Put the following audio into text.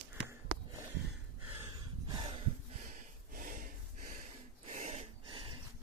(no speech)